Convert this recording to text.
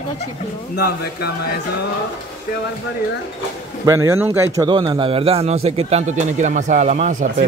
No, hombre, cama, eso, qué barbaridad. Bueno, yo nunca he hecho donas, la verdad. No sé qué tanto tiene que ir amasada la masa, pero...